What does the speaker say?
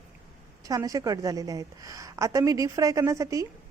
छान असे कट झालेले आहेत. आता मी डीप फ्राय करण्यासाठी.